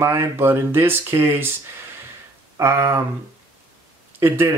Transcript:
Mind, but in this case, it didn't.